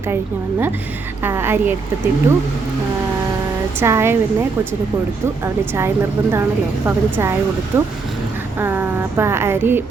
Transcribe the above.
കഴിഞ്ഞ് വന്ന് അരി അടുപ്പത്തിട്ടു. ചായ പിന്നെ കൊച്ചിന് കൊടുത്തു. അവന് ചായ നിർബന്ധമാണല്ലോ, അപ്പോൾ അവന് ചായ കൊടുത്തു. അപ്പോൾ അരി.